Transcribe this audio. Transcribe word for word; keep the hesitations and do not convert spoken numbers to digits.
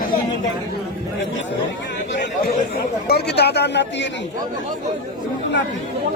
তোর কি দাদা নাতি এনি? নাতি।